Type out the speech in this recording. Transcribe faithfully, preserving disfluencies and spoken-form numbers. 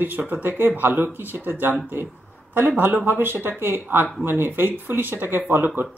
ছোট থেকে ভালো কি সেটা জানতে, তাহলে ভালোভাবে সেটাকে মানে ফেইথফুলি সেটাকে ফলো করতে।